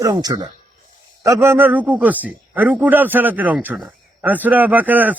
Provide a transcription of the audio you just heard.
অংশ না। তারপর আমরা রুকু করছি, রুকুটাও সালাতের অংশ না। আর সূরা বাকারা।